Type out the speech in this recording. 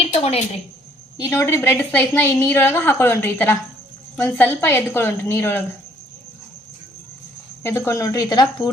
ನೀರು ತೊಗೊಂಡೇನ್ರಿ. ಈ ನೋಡ್ರಿ, ಬ್ರೆಡ್ ಸ್ಲೈಸ್ನ ಈ ನೀರೊಳಗೆ ಹಾಕೊಳ್ಳೋಣ್ರಿ. ಈ ಥರ ಒಂದು ಸ್ವಲ್ಪ ಎದ್ಕೊಳ್ಳೋಣ್ರಿ. ನೀರೊಳಗೆ ಎದ್ಕೊಂಡು ನೋಡ್ರಿ, ಈ ಥರ.